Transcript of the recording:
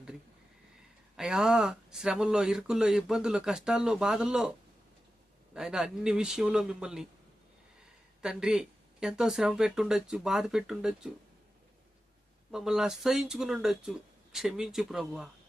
తండ్రి. అయా, శ్రమల్లో, ఇరుకుల్లో, ఇబ్బందుల్లో, కష్టాల్లో, బాధల్లో నాయన అన్ని విషయంలో మిమ్మల్ని తండ్రి ఎంతో శ్రమ పెట్టుండొచ్చు, బాధ పెట్టుండొచ్చు, మమ్మల్ని అసహించుకుని ఉండొచ్చు. క్షమించు ప్రభువా.